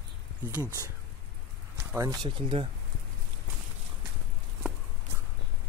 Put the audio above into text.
İlginç. Aynı şekilde.